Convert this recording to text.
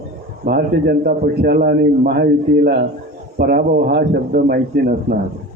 भारतीय जनता पक्षाला आणि महायुतीला पराभव हा शब्द माहिती नसणार.